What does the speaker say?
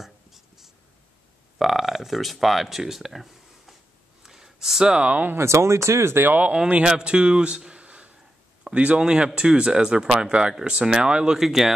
5. There was 5 twos there. So it's only twos. They all only have twos. These only have twos as their prime factors. So now I look again.